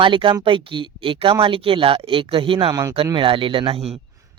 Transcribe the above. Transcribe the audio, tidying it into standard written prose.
मालिकांपैकी एका मालिकेला एकही नामांकन मिळालेलं नाही.